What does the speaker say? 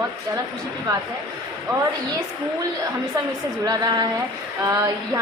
बहुत ज़्यादा खुशी की बात है और ये स्कूल हमेशा मुझसे जुड़ा रहा है। यहाँ।